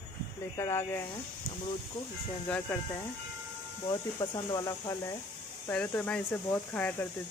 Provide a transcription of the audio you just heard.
लेकर आ गए हैं अमरूद को, इसे एंजॉय करते हैं। बहुत ही पसंद वाला फल है। पहले तो मैं इसे बहुत खाया करती।